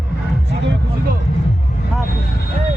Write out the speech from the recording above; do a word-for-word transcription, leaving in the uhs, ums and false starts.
খুশি, তুমি খুশি তো? হ্যাঁ, খুশি।